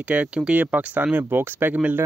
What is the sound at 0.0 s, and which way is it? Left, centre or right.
Speech, right.